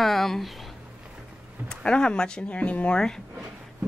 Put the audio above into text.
I don't have much in here anymore.